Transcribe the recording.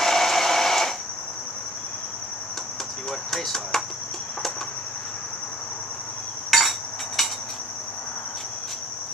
See what it tastes like.